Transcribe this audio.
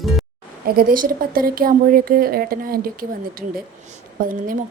ഏകദേശം ഒരു 10:30 ആകുമ്പോഴേക്ക് ഏട്ടനും ആൻറ്റിയൊക്കെ വന്നിട്ടുണ്ട്. 11.